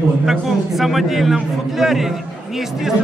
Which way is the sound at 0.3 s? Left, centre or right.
Centre.